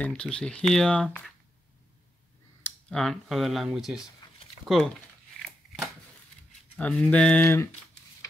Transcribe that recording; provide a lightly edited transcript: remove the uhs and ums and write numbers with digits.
To see here, and other languages. Cool. And then